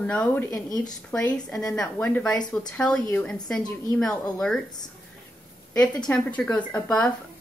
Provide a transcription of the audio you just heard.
Node in each place, and then that one device will tell you and send you email alerts if the temperature goes above